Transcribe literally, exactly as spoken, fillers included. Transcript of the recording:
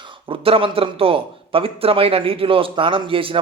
రుద్రమంత్రంతో పవిత్రమైన నీటిలో స్నానం చేసిన.